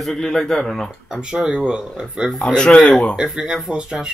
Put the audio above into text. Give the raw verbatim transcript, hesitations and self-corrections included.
Like that or no? I'm sure you will. If, if if I'm sure they will. your- If your info's transferred.